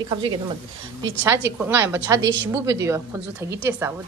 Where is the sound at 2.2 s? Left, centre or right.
Right.